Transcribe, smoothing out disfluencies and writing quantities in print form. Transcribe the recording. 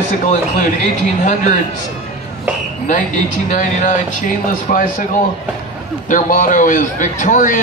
Bicycle include 1800s, 1899 chainless bicycle. Their motto is Victorian.